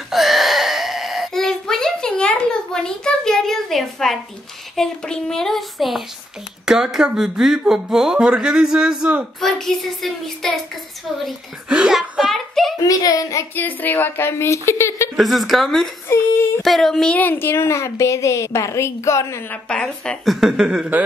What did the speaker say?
Les voy a enseñar los bonitos diarios de Fati. El primero es este. Caca, pipí, popó. ¿Por qué dice eso? Porque esas son mis tres cosas favoritas. Y aparte, miren, aquí les traigo a Cami. ¿Ese es Cami? Sí. Pero miren, tiene una B de barrigón en la panza.